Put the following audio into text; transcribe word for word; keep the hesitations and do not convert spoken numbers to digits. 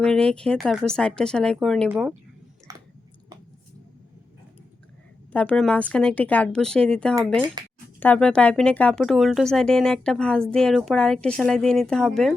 রেখে তারপর সাইডটা সেলাই করে নেব। তারপরে মাঝখানে একটি কাট বসিয়ে দিতে হবে। তারপরে পাইপিনের কাপড়টা উল্টো সাইডে এনে একটা ভাঁজ দিয়ে এর উপর আরেকটি সেলাই দিয়ে নিতে হবে।